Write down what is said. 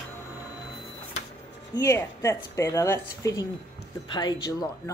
Yeah, that's better. That's fitting the page a lot